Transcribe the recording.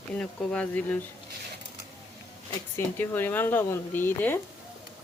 In এক্কু বাজি লইর। 1 চিমটি ফরিমাণ লবণ দিয়ি দে।